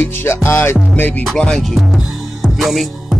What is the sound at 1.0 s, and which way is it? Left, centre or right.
Music, left.